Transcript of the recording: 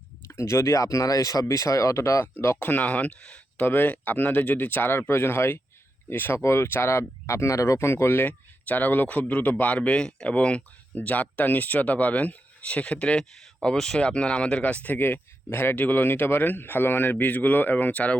যদি আপনারা এসব বিষয়ে অতটা দক্ষ না হন, তবে আপনাদের যদি চারার প্রয়োজন হয়, এ সকল চারা আপনারা রোপণ করলে চারাগুলো খুব দ্রুত বাড়বে এবং জাতটা নিশ্চয়তা পাবেন। সেক্ষেত্রে অবশ্যই আপনারা আমাদের কাছ থেকে ভ্যারাইটিগুলো নিতে পারেন, ভালো মানের বীজগুলো এবং চারা।